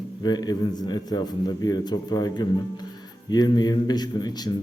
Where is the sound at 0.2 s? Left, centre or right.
Centre.